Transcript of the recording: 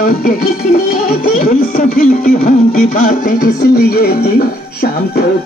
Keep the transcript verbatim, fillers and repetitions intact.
इसलिए जी। दिल से दिल की होंगी बातें इसलिए जी, शाम को।